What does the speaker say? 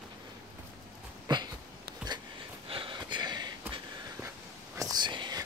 Okay. Let's see.